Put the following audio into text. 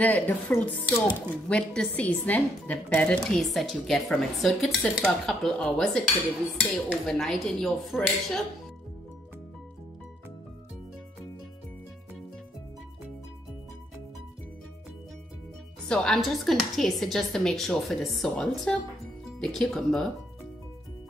The fruit soak with the seasoning, the better taste that you get from it. So it could sit for a couple hours. It could even stay overnight in your fridge. So I'm just going to taste it just to make sure for the salt, the cucumber.